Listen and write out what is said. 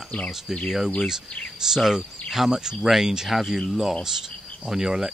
Last video was, so how much range have you lost on your